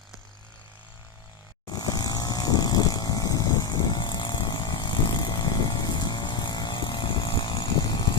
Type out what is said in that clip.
(no speech)